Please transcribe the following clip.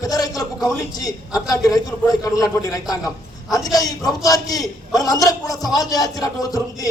పేద రైతులకు కౌలించి అట్లాంటి రైతులు కూడా ఇక్కడ ఉన్నటువంటి రైతాంగం. అందుకే ఈ ప్రభుత్వానికి మనం అందరం కూడా సవాల్ చేయాల్సినటువంటి అవసరం ఉంది.